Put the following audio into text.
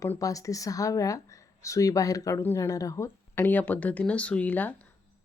आपण 5 ते 6 वेळा सुई बाहेर काढून घेणार आहोत आणि या पद्धतीनं सुईला.